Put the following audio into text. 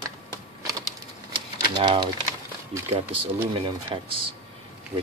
Now you've got this aluminum hex, which